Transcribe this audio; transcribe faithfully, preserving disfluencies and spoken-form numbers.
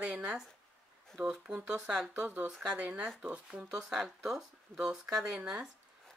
Cadenas, dos puntos altos, dos cadenas, dos puntos altos, dos cadenas.